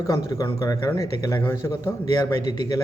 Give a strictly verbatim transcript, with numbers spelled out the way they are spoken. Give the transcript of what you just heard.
অন্তরীকরণ করার কারণে এটাকে লেখা হয়েছে কত? DR by ডিটিকে।